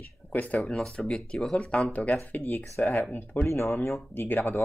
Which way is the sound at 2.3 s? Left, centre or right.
Left.